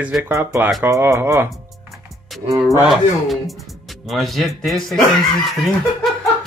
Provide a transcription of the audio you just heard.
Verem qual é a placa, ó, ó, ó. Radeon. Uma GT 630.